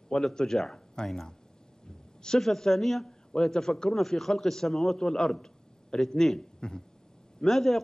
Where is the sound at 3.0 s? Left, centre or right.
Centre.